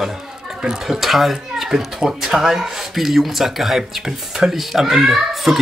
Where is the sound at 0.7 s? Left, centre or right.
Centre.